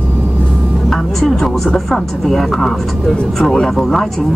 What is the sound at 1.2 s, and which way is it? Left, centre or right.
Speech, centre.